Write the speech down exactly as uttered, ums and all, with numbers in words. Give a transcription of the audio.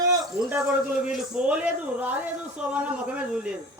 ఉండ కొడుకులు వీళ్ళు పోలేదు రాలేదు, సోమన్న ముఖమే చూడలేదు.